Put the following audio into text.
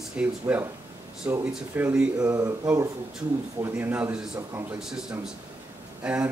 Scales well. So it's a fairly powerful tool for the analysis of complex systems. And